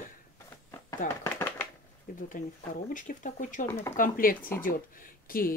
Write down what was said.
Так, идут они в коробочке в такой черной. В комплекте идет кейс.